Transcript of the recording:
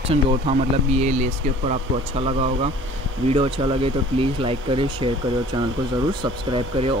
जो था मतलब ये लेस के ऊपर आपको अच्छा लगा होगा। वीडियो अच्छा लगे तो प्लीज़ लाइक करें, शेयर करें और चैनल को ज़रूर सब्सक्राइब करें।